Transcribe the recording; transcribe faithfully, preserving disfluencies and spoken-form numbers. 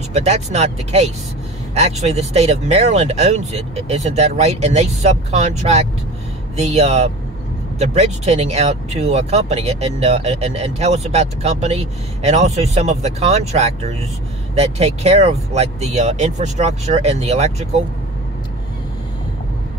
But that's not the case. Actually, the state of Maryland owns it, isn't that right? And they subcontract the uh, the bridge tending out to a company. And, uh, and, and tell us about the company and also some of the contractors that take care of like the uh, infrastructure and the electrical.